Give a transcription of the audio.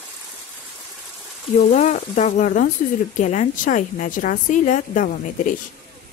Yola dağlardan süzülüb gələn çay məcrası ilə davam edirik.